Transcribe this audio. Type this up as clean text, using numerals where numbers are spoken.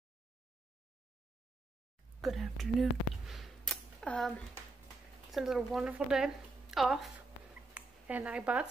Good afternoon. It's another wonderful day off, and I bought